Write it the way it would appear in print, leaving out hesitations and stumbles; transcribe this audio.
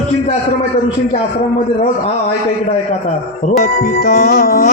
ऋषींचा आश्रम आहे, त्या ऋषींच्या आश्रमामध्ये रोज हा ऐका, इकडं ऐका आता रोज. पिता.